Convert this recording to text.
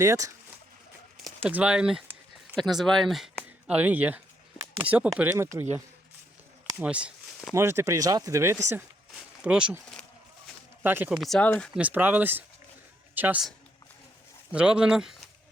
Так зваємо, так називаємо, але він є. І все по периметру є. Ось. Можете приїжджати, дивитися. Прошу. Так як обіцяли, ми справились. Час зроблено.